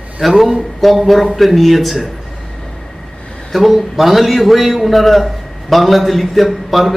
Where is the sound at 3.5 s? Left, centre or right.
Centre.